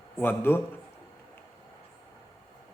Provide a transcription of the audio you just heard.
ಒಂದು.